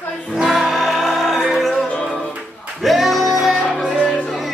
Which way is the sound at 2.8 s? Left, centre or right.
Centre.